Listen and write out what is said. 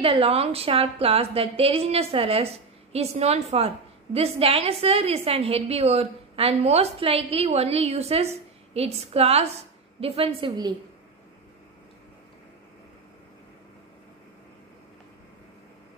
The long sharp claws that Therizinosaurus is known for. This dinosaur is an herbivore and most likely only uses its claws defensively.